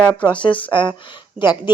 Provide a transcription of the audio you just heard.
Process.